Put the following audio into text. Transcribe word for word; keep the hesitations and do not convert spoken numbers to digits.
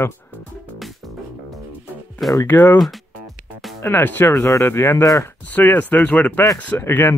There we go. A nice Charizard at the end there. So yes, those were the packs. Again,